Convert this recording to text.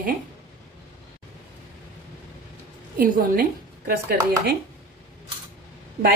हैं। इनको हमने क्रश कर लिया है।